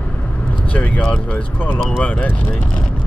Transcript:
Cherry Gardens Road. It's quite a long road actually.